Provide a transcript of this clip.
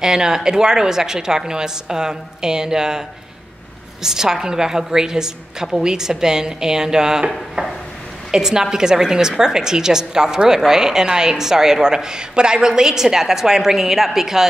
And Edwardo was actually talking to us and was talking about how great his couple weeks have been. And it's not because everything was perfect. He just got through it, right? And sorry, Eduardo, but I relate to that. That's why I'm bringing it up, because